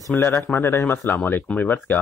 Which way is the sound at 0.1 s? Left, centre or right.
Left.